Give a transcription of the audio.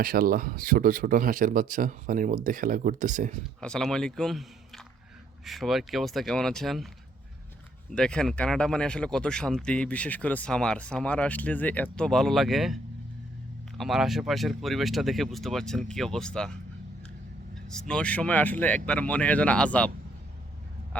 মাশাআল্লাহ, ছোট ছোট হাঁসের বাচ্চা পানির মধ্যে খেলা করতেছে। আসসালামু আলাইকুম, সবার কি অবস্থা, কেমন আছেন? দেখেন কানাডা মানে আসলে কত শান্তি, বিশেষ করে সামার। সামার আসলে যে এত ভালো লাগে। আমার আশেপাশের পরিবেশটা দেখে বুঝতে পারছেন কি অবস্থা। স্নোর সময় আসলে একবার মনে হয় যেন আজাব।